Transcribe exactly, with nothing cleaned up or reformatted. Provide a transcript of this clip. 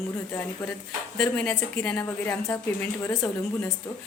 होतं आणि परत दर महिन्याचं किराणा वगैरे आमचा पेमेंटवरच अवलंबून असतो.